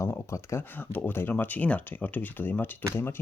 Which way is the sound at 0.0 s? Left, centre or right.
Left.